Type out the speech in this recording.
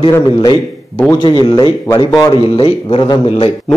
மந்திரம் இல்லை, பூஜை இல்லை, வழிபாடு இல்லை, விரதம் இல்லை.